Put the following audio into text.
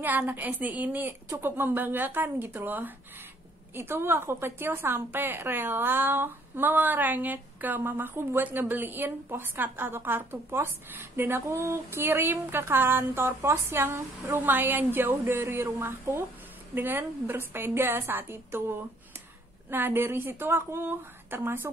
Anak SD ini cukup membanggakan gitu loh. Itu aku kecil sampai rela merengek ke mamaku buat ngebeliin postcard atau kartu pos, dan aku kirim ke kantor pos yang lumayan jauh dari rumahku dengan bersepeda saat itu. Nah, dari situ aku termasuk